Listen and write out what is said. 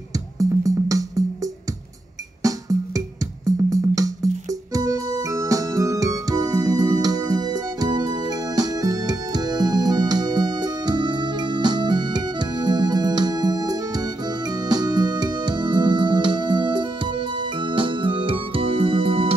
(no speech)